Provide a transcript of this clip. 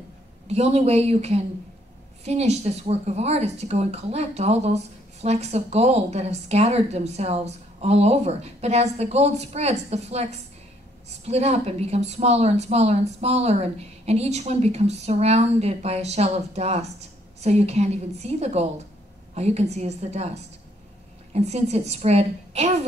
The only way you can finish this work of art is to go and collect all those flecks of gold that have scattered themselves all over. But as the gold spreads, the flecks split up and become smaller and smaller and smaller, and each one becomes surrounded by a shell of dust. So you can't even see the gold. All you can see is the dust. And since it spread everywhere,